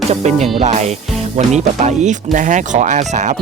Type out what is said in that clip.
จะเป็นอย่างไร วันนี้ป๊าป๊าอีฟนะฮะขออาสา